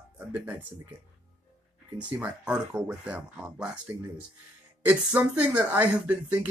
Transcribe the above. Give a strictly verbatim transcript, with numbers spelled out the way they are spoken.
Midnight Syndicate. You can see my article with them on Blasting News. It's something that I have been thinking.